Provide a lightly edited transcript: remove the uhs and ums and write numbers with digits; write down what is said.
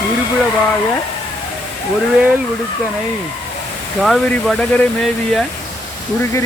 இருபிளவாக ஒருவேல் விடுத்தனை காவிரி வடகரை மேவிய குருகிரி.